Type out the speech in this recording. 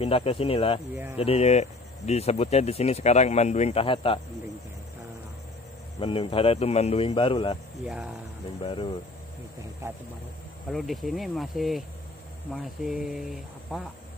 Pindah ke sini lah. Iya. Jadi disebutnya di sini sekarang Manduing Taheta. Manduing Taheta. Manduing Taheta itu Manduing baru lah. Iya. Manduing baru. Taheta itu baru. Kalau di sini masih apa?